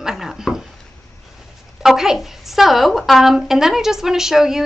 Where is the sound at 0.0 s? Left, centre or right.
Centre.